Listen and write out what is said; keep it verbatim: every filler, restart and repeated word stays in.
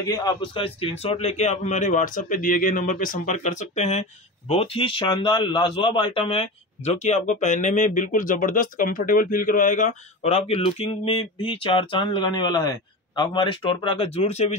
लगे आप उसका स्क्रीनशॉट लेके आप हमारे व्हाट्सएप पे दिए गए नंबर पे संपर्क कर सकते हैं। बहुत ही शानदार लाजवाब आइटम है जो कि आपको पहनने में बिल्कुल ज़बरदस्त कंफर्टेबल फील करवाएगा और आपकी लुकिंग में भी चार चांद लगाने वाला है। आप हमारे स्टोर पर आकर जरूर से भी।